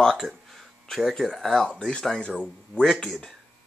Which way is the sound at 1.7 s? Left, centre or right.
Centre.